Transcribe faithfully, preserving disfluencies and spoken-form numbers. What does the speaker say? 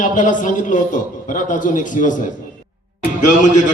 आपल्याला सांगितलं होतं. परत अजून एक शिवसाहेब. ग म्हणजे.